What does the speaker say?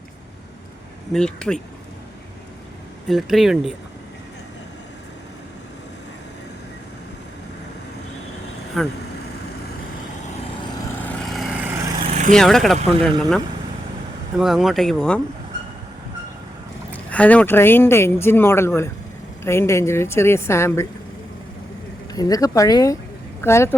Military വണ്ടിയാണ്. ആണ്. ഇനി അവിടെ കിടപ്പുണ്ട് രണ്ടെണ്ണം. നമുക്ക് അങ്ങോട്ടേക്ക് പോകാം. അത് ട്രെയിനിന്റെ എൻജിൻ മോഡൽ പോലെ, ട്രെയിനിന്റെ എൻജിൻ ഒരു ചെറിയ സാമ്പിൾ. ഇതൊക്കെ പഴയ കാലത്ത്.